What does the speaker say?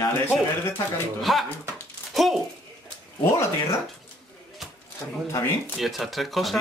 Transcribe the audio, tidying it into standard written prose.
Ese verde está carito. ¡Ja! ¡Ju! ¡Oh, la tierra! Está bien. ¿Y estas tres cosas?